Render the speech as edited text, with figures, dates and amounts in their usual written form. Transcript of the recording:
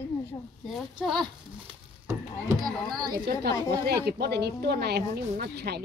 Tuaj txog quav xwb tsis paub tias nws tuaj na, hu nws mus noj tshais.